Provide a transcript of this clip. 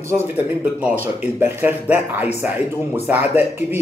امتصاص فيتامين B12. البخاخ ده هيساعدهم مساعدة كبيرة.